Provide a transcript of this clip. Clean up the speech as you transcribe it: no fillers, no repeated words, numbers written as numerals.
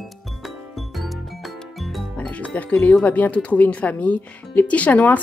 Voilà, j'espère que Léo va bientôt trouver une famille. Les petits chats noirs,